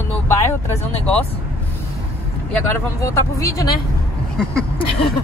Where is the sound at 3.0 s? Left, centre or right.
Centre.